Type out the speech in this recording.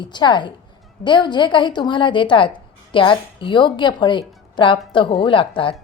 इच्छा आहे. देव जे काही तुम्हाला देतात त्यात योग्य फळे प्राप्त होऊ लागतात.